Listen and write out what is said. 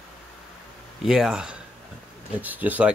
Yeah, it's just like